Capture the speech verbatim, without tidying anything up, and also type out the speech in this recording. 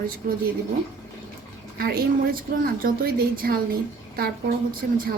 মরিচগুলো দিয়ে দিব। আর এই মরিচগুলো না যতই দেই ঝাল নেই, তারপরও হচ্ছে আমি ঝাল।